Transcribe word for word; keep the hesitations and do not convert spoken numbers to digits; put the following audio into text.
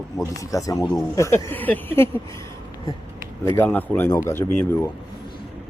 Modyfikacja modułu. Legalna hulajnoga, żeby nie było.